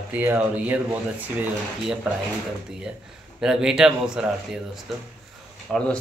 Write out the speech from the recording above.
है और ये तो बहुत अच्छी मेरी लड़की है, पढ़ाई भी करती है। मेरा बेटा बहुत शरारती है दोस्तों। और दोस्तों।